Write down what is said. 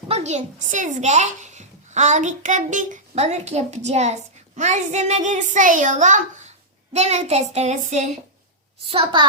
Bugün sizle harika bir balık yapacağız. Malzemeleri sayıyorum. Demir testeresi, sopa.